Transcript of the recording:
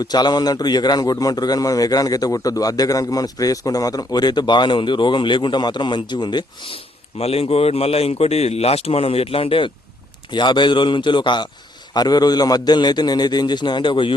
చాలా మంది అంటారు ఎకరానికి కొట్టమంటారు, కానీ మనం ఎకరానికి అయితే కొట్టొద్దు. అర్ధ ఎకరానికి మనం స్ప్రే చేసుకుంటే మాత్రం వరి అయితే బాగానే ఉంది, రోగం లేకుండా మాత్రం మంచిగా ఉంది. మళ్ళీ ఇంకోటి లాస్ట్ మనం ఎట్లా అంటే 55 రోజుల నుంచి ఒక 60 రోజుల మధ్యలో అయితే నేనైతే ఏం చేసినా అంటే ఒక